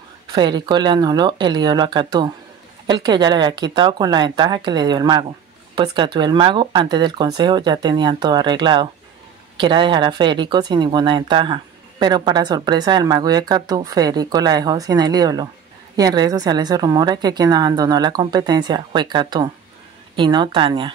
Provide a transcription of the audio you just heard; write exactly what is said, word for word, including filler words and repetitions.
Federico le anuló el ídolo a Catú, el que ella le había quitado con la ventaja que le dio el mago, pues Catú y el mago antes del consejo ya tenían todo arreglado, que era dejar a Federico sin ninguna ventaja. Pero para sorpresa del mago y de Catú, Federico la dejó sin el ídolo. Y en redes sociales se rumora que quien abandonó la competencia fue Catú, y no Tania.